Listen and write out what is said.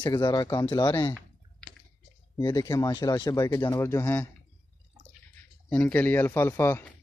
से गुजारा काम चला रहे हैं। ये देखिए माशाअल्लाह आशिफ भाई के जानवर जो हैं इनके लिए अल्फ़ा अल्फ़ा।